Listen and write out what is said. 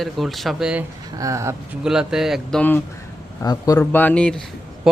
Gold শপে গুলাতে একদম কোরবানির।